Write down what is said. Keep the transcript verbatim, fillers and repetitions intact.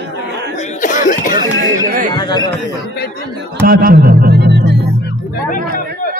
सात चौदह।